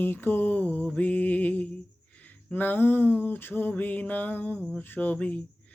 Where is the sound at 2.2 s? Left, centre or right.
Left.